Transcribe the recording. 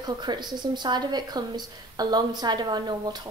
Criticism side of it comes alongside of our normal topic.